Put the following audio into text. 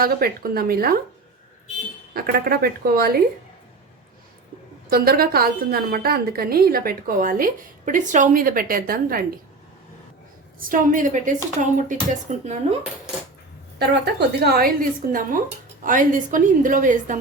బాగా పెట్టుకుందాం. ఇలా అక్కడక్కడ పెట్టుకోవాలి, తొందరగా కాలుతుంది అనమాట, అందుకని ఇలా పెట్టుకోవాలి. ఇప్పుడు స్టవ్ మీద పెట్టేద్దాం రండి. స్టవ్ మీద పెట్టేసి స్టవ్ ముట్టించేసుకుంటున్నాను. తర్వాత కొద్దిగా ఆయిల్ తీసుకుందాము. ఆయిల్ తీసుకొని ఇందులో వేద్దాం.